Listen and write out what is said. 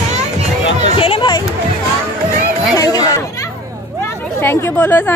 खेलें भाई, thank you भाई, thank you बोलो।